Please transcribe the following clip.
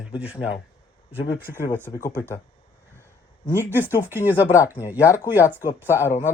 Będziesz miał, żeby przykrywać sobie kopyta. Nigdy stówki nie zabraknie. Jarku Jacku od psa Arona.